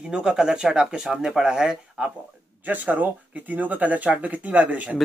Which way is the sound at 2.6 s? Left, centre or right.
Right.